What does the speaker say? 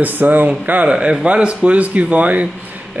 Cara, é várias coisas que vão.